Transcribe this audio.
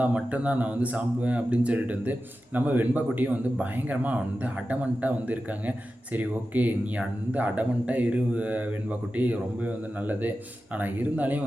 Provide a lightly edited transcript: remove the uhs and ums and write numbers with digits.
மட்டும்தான் நான் வந்து சாப்பிடுவேன் அப்படின்னு சொல்லிட்டு வந்து நம்ம வெண்பாக்குட்டியும் வந்து பயங்கரமாக வந்து அடமண்ட்டாக வந்து இருக்காங்க. சரி ஓகே, நீ வந்து அடமண்ட்டாக இரு வெண்பாக்குட்டி, ரொம்பவே வந்து நல்லது. ஆனால் இருந்தாலையும்.